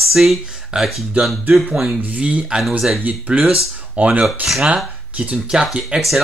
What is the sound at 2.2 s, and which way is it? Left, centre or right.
Speech, right.